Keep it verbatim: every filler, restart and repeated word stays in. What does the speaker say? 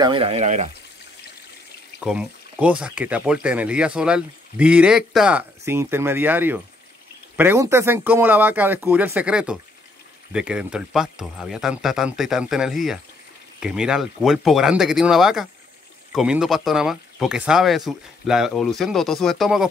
Mira, mira, mira, mira. Con cosas que te aporten energía solar directa, sin intermediario. Pregúntese en cómo la vaca descubrió el secreto de que dentro del pasto había tanta, tanta y tanta energía que mira el cuerpo grande que tiene una vaca comiendo pasto nada más, porque sabe su, la evolución de todos sus estómagos.